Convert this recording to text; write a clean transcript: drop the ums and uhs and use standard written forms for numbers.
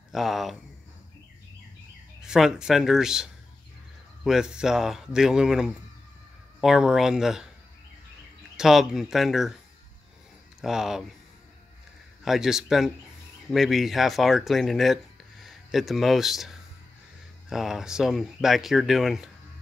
Front fenders with the aluminum armor on the tub and fender. I just spent maybe half hour cleaning it at the most. So I'm back here doing